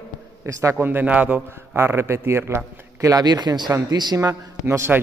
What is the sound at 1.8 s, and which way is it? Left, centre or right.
A man's voice, right.